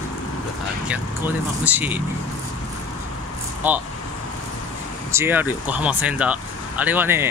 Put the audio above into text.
うわ、逆光で眩しい。あ、JR 横浜線だ。あれはね、